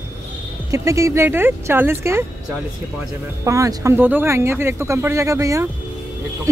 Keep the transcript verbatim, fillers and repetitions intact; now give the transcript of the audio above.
कितने की प्लेट है? चालीस के? चालीस के पाँच है मैम। पाँच। हम दो दो खाएंगे, फिर एक तो कम पड़ जाएगा भैया। एक।